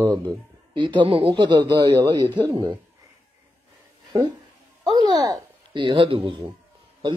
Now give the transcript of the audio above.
Abi. İyi tamam, o kadar daha yala yeter mi? He? Olur. İyi hadi kuzum. Hadi.